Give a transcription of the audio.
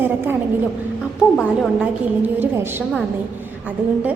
തിരക്കാണെങ്കിലും അപ്പവും പാലും ഉണ്ടാക്കിയില്ലെങ്കിൽ ഒരു വിഷമാന്നേ. അതുകൊണ്ട്.